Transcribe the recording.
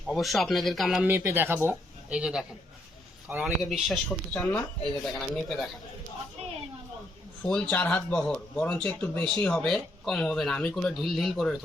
অবশ্য আপনাদেরকে আমরা মেপে দেখাবো। এই যে দেখেন, কারণ অনেকে বিশ্বাস করতে চান না। এই যে দেখেন, আমি মেপে দেখাবো। ফুল 4 হাত বহর, বরঞ্চ একটু বেশি হবে, কম হবে না। আমি কোনো ঢিল ঢিল করে।